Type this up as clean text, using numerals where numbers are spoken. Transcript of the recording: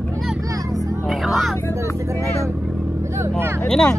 Oh. Oh, yun na.